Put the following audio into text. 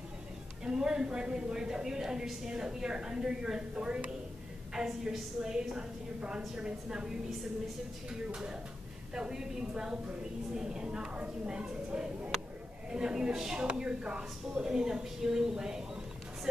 And more importantly, Lord, that we would understand that we are under your authority as your slaves, under your bondservants, and that we would be submissive to your will, that we would be well-pleasing and not argumentative, and that we would show your gospel in an appealing way. So